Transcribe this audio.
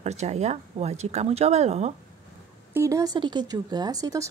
Percaya, wajib kamu coba loh. Tidak sedikit juga situs